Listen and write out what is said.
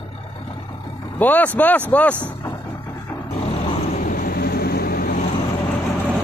बस बस बस।